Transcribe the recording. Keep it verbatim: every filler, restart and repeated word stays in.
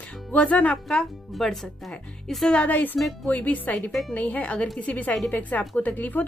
वजन आपका बढ़ सकता है। इससे ज़्यादा इसमें कोई भी साइड इफेक्ट नहीं है। अगर किसी भी साइड इफेक्ट से आपको तकलीफ हो।